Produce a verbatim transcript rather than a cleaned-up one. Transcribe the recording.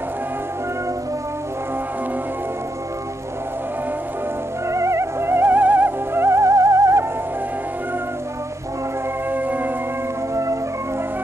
(no speech)